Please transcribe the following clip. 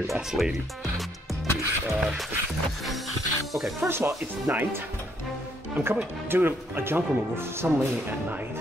Ass lady. Okay, first of all, it's night. I'm coming doing a junk removal for some lady at night.